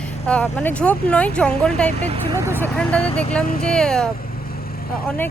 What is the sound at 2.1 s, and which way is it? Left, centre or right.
Speech, centre.